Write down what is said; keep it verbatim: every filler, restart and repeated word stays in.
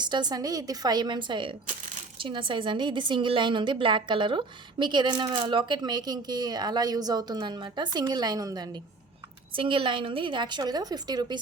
Crystals అండి. ఇది five MM సై చిన్న సైజ్ అండి. ఇది సింగిల్ లైన్ ఉంది, బ్లాక్ కలరు. మీకు ఏదైనా లాకెట్ మేకింగ్కి అలా యూజ్ అవుతుందన్నమాట. సింగిల్ లైన్ ఉందండి, సింగిల్ లైన్ ఉంది. ఇది యాక్చువల్గా ఫిఫ్టీ రూపీస్.